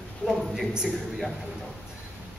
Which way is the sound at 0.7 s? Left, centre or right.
Centre.